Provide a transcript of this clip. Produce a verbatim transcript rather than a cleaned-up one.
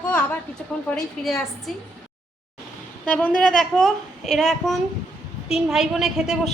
আবার কিছুক্ষণ পরেই ফিরে আসছি। তা বন্ধুরা দেখো, এরা এখন তিন ভাই বোনে খেতে বসে।